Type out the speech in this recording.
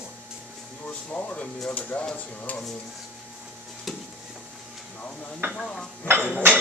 You were smaller than the other guys, you know. I mean. No, not anymore. Not anymore.